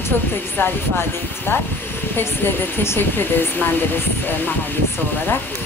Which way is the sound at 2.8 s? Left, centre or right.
Left.